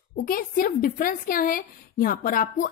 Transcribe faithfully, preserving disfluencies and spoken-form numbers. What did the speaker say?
Okay, सिर्फ difference क्या है, यहाँ पर आपको।